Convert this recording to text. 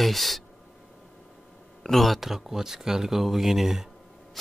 Guys, aduh, tra kuat sekali kalau begini.